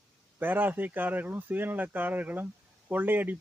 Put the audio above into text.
பேராசைக்காரர்களும் சுயநலக்காரர்களும் கொள்ளையடி.